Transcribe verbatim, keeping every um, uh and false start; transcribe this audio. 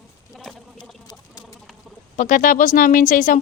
Pagkatapos namin sa isang